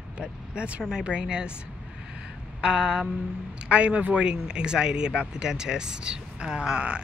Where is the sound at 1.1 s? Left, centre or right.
Centre.